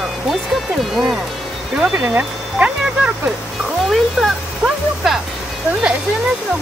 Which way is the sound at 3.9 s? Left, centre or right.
Centre.